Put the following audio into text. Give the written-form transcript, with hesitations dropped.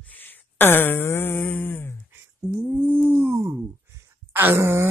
Ah. Ooh. Ah.